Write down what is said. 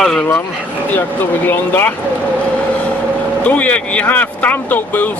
Pokażę wam, jak to wygląda. Tu jak jechałem w tamtą, był